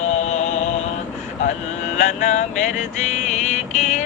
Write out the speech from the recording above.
আল্লাহ নামের জিকির।